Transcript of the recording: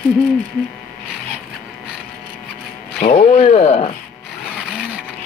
Oh yeah.